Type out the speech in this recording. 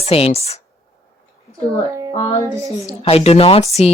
saints. To all the saints. I do not see